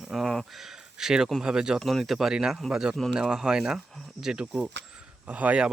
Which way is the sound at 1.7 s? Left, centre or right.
Centre.